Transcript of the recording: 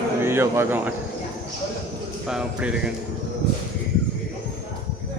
Video பார்க்க மாட்டேன். எப்படி இருக்குன்னு.